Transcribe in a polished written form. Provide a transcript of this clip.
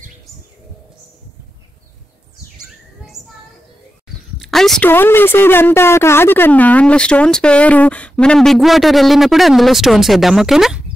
అవి స్టోన్ వేసేది అంతా కాదు కన్నా, అందులో స్టోన్స్ వేయరు. మనం బిగ్ వాటర్ వెళ్ళినప్పుడు అందులో స్టోన్స్ వేద్దాం, ఓకేనా?